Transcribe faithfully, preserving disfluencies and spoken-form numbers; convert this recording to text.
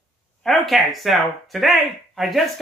Okay, so today I just